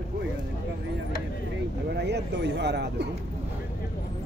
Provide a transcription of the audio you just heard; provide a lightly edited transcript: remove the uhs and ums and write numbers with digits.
Agora aí é dois varados, viu?